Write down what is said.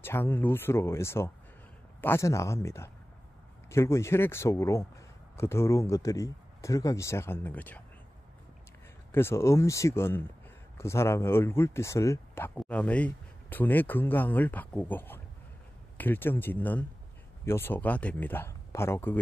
장누수로 해서 빠져나갑니다. 결국은 혈액 속으로 그 더러운 것들이 들어가기 시작하는 거죠. 그래서 음식은 그 사람의 얼굴빛을 바꾸고 사람의 두뇌 건강을 바꾸고 결정짓는 요소가 됩니다. 바로 그거.